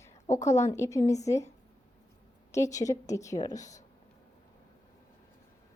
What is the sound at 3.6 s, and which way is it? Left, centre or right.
Speech, left.